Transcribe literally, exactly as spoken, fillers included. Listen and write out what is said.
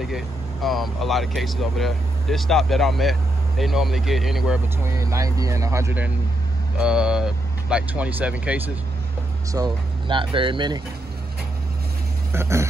They get um, a lot of cases over there. This stop that I'm at, they normally get anywhere between ninety and a hundred and uh, like twenty-seven cases. So not very many.